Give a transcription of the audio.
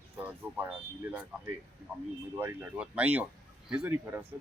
जो दिलेला आहे की आम्ही उमेदवारी लढवत नाही आहोत, हे जरी खरं असलं.